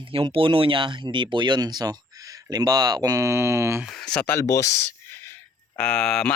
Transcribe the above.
Yung puno niya, hindi po yun. So, halimbawa kung sa talbos,